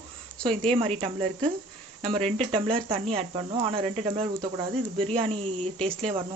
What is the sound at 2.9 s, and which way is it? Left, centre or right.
Speech, right.